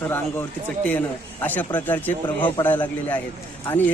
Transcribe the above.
अंगावरती चट्टे येणं अशा प्रकारचे प्रभाव पडायला लागलेले आहेत आणि.